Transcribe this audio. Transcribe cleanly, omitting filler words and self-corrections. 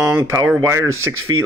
Power wire is 6 feet.